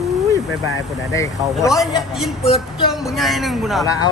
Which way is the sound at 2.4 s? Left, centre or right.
Centre.